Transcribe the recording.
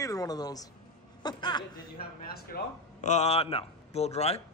Needed one of those. Did you have a mask at all? No. A little dry.